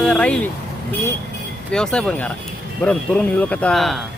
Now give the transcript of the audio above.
राहिली, तुम्ही व्यवसाय पण करा. बरोबर, तरुण युवक आता.